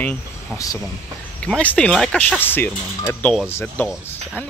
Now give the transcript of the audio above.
Nossa, mano. O que mais tem lá é cachaceiro, mano. É dose, é dose. Ah,